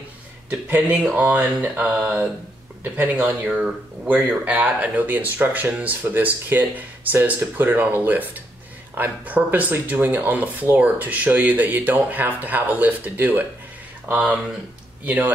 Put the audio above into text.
Depending on where you're at, I know the instructions for this kit says to put it on a lift. I'm purposely doing it on the floor to show you that you don't have to have a lift to do it. You know,